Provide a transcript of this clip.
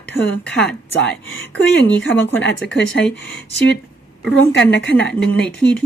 เธอขาดใจ คืออย่างนี้ค่ะ บางคนอาจจะเคยใช้ชีวิตร่วมกันในขณะหนึ่งในที่ที่